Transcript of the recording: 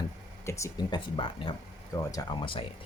70-80 บาทนะครับ ก็จะเอามาใส่